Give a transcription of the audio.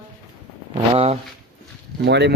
હા, મોડી.